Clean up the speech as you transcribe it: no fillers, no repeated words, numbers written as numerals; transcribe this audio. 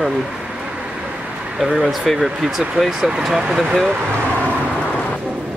From everyone's favorite pizza place at the top of the hill.